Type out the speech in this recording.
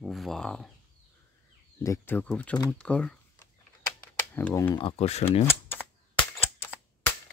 Wow, দেখতেও খুব চমৎকার এবং আকর্ষণীয়।